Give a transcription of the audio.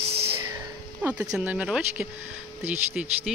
Вот эти номерочки. 344.